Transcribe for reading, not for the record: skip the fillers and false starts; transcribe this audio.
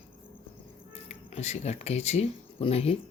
अशी गाठ घ्यायची. पुन्हा ही.